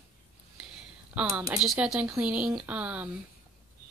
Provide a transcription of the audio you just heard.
I just got done cleaning.